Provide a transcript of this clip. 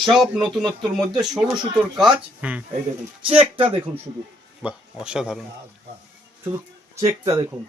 সব নতুনত্বর মধ্যে সরু সুতোর কাজ। এই দেখুন চেকটা দেখুন শুধু। বাহ, অসাধারণ। শুধু চেকটা দেখুন।